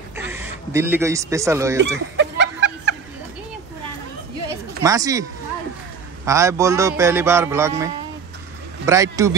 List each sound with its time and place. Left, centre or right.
0.1 s speech: centre
1.8 s a sound: right
4.8 s a man's voice: centre
6.2 s a man's voice: centre